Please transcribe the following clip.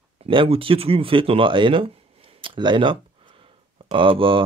Na gut, hier drüben fehlt nur noch eine. Line-Up. Aber.